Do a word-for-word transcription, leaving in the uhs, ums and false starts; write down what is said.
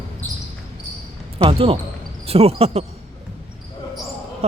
안 뜨노? 저거.